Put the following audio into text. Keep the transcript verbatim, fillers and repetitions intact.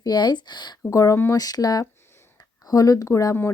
পেঁয়াজ, গরম মশলা, হলুদ গুঁড়া।